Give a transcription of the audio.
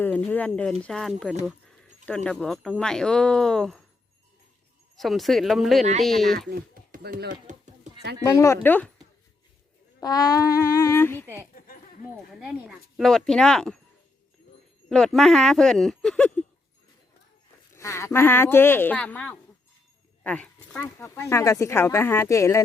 ดินเฮือนเดินซ่านเพิ่นโหต้นดอกบอกดอกไม้โอ้สมสื่นลมลื่นดี ขนาดนี้เบิ่งรถสังเกต เบิ่งรถดูป้า มีแต่หมู่เพิ่นได้นี่นะ โหลดพี่น้องโหลดมาหาเพิ่น มาหาเจ้ ป้าเมา ไป ไปเข้าไป เฮาก็สิเข้าไปหาเจเลย